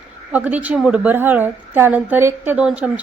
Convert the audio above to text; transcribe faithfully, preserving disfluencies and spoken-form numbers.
अगदी चिमूटभर हळद, त्यानंतर एक ते दोन चमचे.